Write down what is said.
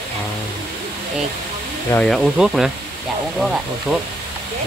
À. Rồi uống thuốc nữa. Dạ uống thuốc ạ. Uống thuốc.